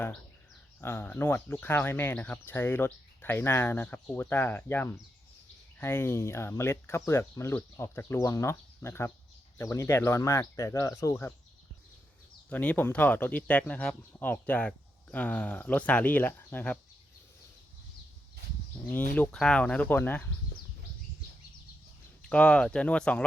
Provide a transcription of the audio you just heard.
นวดลูกข้าวให้แม่นะครับ ใช้รถไถนานะครับคูโบต้าย่ำ ให้เมล็ดข้าวเปลือกมันหลุดออกจากรวงเนาะนะครับ แต่วันนี้แดดร้อนมากแต่ก็สู้ครับ ตอนนี้ผมถอดรถอีแต๊กนะครับ ออกจาก รถสาลี่แล้วนะครับ นี่ลูกข้าวนะทุกคนนะ ก็จะนวดสอง